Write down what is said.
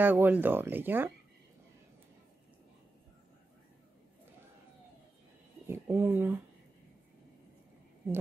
Hago el doble, ¿ya? Y 1,